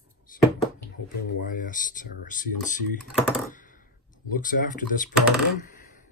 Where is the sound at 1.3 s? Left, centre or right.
Left.